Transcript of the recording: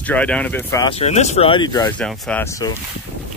Dry down a bit faster, and this variety dries down fast, so.